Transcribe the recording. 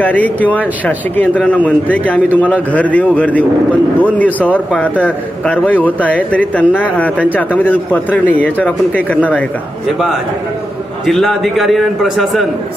अधिकारी किंवा शासकीय यंत्रणा म्हणते की आम्ही तुम्हाला घर देऊ, घर देऊ, पण 2 दिवसावर आता कारवाई होत आहे तरी त्यांना त्यांच्या हातामध्ये अजून पत्र नाही. याच्यावर आपण काही करणार आहे का? हे पहा, जिल्हाधिकारी आणि प्रशासन.